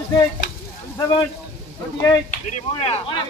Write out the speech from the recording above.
6, 27, 28.